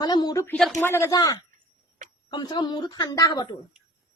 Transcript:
নহ'লে মূৰটো ফ্ৰিজত সোমাই লগে যা, কমচে কম মূৰটো ঠাণ্ডা হ'ব তোৰ।